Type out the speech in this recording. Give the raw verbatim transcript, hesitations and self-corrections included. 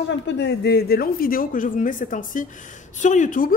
Un peu des, des, des longues vidéos que je vous mets ces temps-ci sur YouTube.